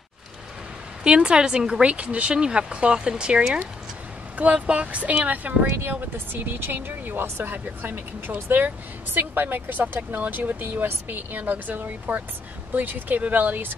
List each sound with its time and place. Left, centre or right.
1.0 s speech: right
4.6 s speech: right
6.1 s speech: right